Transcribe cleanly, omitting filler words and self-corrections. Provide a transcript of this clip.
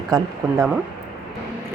కలుపుకుందాము.